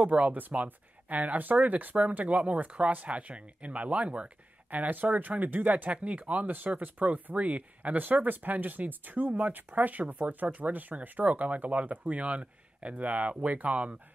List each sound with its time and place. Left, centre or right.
0.0 s speech: right